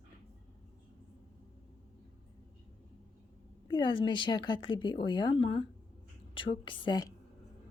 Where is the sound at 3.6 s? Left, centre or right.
Centre.